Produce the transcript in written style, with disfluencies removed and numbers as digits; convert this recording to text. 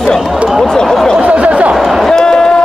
落ちた落ちた落ちた落ちた。